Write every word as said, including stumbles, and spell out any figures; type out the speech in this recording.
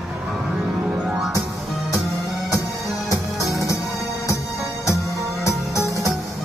(no speech)